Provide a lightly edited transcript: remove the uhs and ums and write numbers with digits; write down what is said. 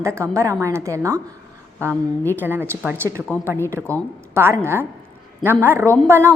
கம்பராமாயணத்தை எல்லாம் வீட்டிலலாம் வச்சு படிச்சிட்ருக்கோம், பண்ணிகிட்ருக்கோம். பாருங்கள், நம்ம ரொம்பலாம்.